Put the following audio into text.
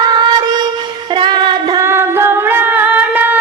Radha Gavlan.